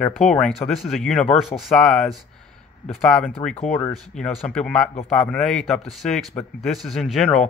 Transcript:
Their pull ring. So this is a universal size, the 5 3/4. You know, some people might go 5 1/8 up to 6, but this is in general.